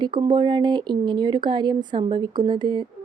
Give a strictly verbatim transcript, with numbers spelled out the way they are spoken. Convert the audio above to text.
ക്കുമ്പോഴാണ് ഇങ്ങനെയൊരു കാര്യം സംഭവിക്കുന്നത്.